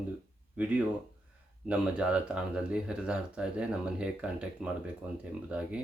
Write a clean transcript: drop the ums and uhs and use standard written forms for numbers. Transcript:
ಒಂದು ವಿಡಿಯೋ ನಮ್ಮ ಜಾಲತಾಣದಲ್ಲಿ ಹರಿದಾಡ್ತಾ ಇದೆ, ನಮ್ಮನ್ನು ಹೇಗೆ ಕಾಂಟ್ಯಾಕ್ಟ್ ಮಾಡಬೇಕು ಅಂತ ಎಂಬುದಾಗಿ.